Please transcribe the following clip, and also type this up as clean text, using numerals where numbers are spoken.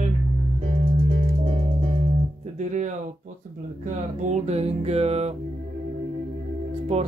The real possible car building. Sports.